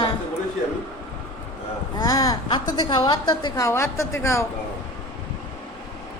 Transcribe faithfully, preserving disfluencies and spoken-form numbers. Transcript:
বলেছি আমি। হ্যাঁ, আত্মাতে খাও, আত্মাতে খাও, আত্মাতে খাও। দাঁড়াও।